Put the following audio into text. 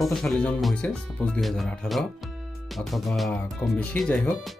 কত সালে জন্ম হয়েছে, সাপোজ 2018 অথবা কম বেশি, যাই হোক।